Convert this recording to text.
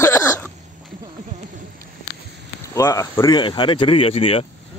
Wah, beri, airnya jernih ya sini ya.